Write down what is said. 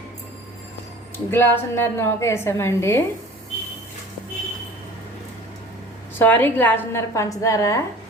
గ్లాసున్నర నూక వేసామండి. సారీ, గ్లాసున్నర పంచదార.